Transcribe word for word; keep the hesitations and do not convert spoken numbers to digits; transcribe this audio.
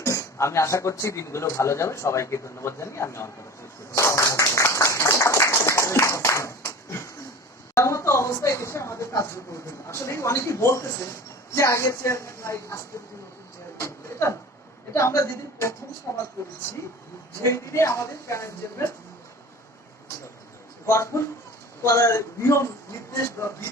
আমি আশা করছি দিনগুলো ভালো যাবে। সবাইকে ধন্যবাদ জানিয়ে আমি আমার কথা শেষ করছি। মতো অবস্থায় এসে আমাদের কার্যকর হলো। আসলে অনেকেই বলতেছে যে আগের চেয়ারম্যান নাই, আজকে বুঝি নতুন চেয়ারম্যান, এটা না। এটা আমরা যেদিন প্রথম সভা করেছি সেই দিনে আমাদের প্যানেল চেয়ারম্যান গঠন করার নিয়ম নির্দেশ বা।